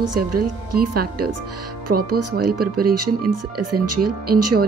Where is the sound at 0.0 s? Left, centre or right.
Right.